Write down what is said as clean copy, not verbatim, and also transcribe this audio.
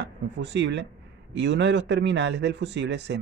Un fusible y uno de los terminales del fusible se